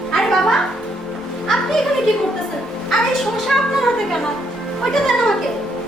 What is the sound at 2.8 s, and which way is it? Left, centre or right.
Speech, centre.